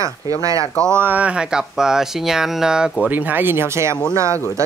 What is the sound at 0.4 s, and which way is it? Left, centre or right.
Speech, right.